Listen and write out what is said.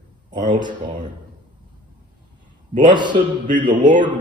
I'll try. Blessed be the Lord.